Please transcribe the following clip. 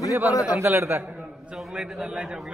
നീ എന്തെല്ലാം എടുത്തേ? ചോക്ലേറ്റ്, നല്ല ചോക്ലേറ്റ്.